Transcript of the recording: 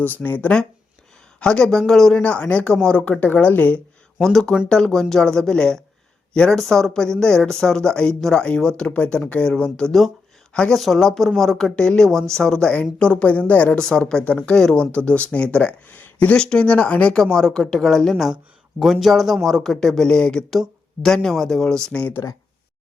ಸ್ನೇಹಿತರೆ. ಹಾಗೆ ಬೆಂಗಳೂರಿನ ಅನೇಕ ಮಾರುಕಟ್ಟೆಗಳಲ್ಲಿ ಒಂದು ಕ್ವಿಂಟಲ್ ಗೊಂಜಾಳದ ಬೆಲೆ 2000 ರೂಪಾಯಿದಿಂದ 2550 ರೂಪಾಯಿ ತನಕ ಇರುವಂಥದ್ದು. ಹಾಗೆ ಸೊಲ್ಲಾಪುರ ಮಾರುಕಟ್ಟೆಯಲ್ಲಿ 1800 ರೂಪಾಯಿದಿಂದ 2000 ರೂಪಾಯಿ ತನಕ ಇರುವಂಥದ್ದು ಸ್ನೇಹಿತರೆ. ಇದಿಷ್ಟು ಇಂದಿನ ಅನೇಕ ಮಾರುಕಟ್ಟೆಗಳಲ್ಲಿನ ಗೊಂಜಾಳದ ಮಾರುಕಟ್ಟೆ ಬೆಲೆಯಾಗಿತ್ತು. ಧನ್ಯವಾದಗಳು ಸ್ನೇಹಿತರೆ.